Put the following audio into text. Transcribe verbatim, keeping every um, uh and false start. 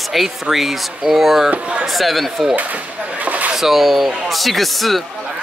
Eight threes or seven four. So 七个四。